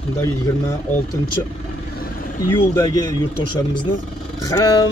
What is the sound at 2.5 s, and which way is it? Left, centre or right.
Speech, centre.